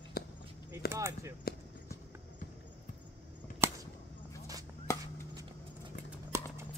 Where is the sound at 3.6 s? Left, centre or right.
Centre.